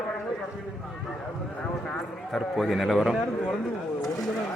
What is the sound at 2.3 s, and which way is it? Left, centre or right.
Speech, centre.